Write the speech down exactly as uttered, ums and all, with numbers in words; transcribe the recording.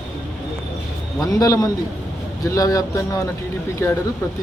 వందల మంది జిల్లా వ్యాప్తంగా ఉన్న టీడీపీ క్యాడరు ప్రతి.